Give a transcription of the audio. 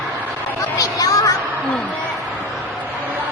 เขาปิดแล้วอะครับ อืม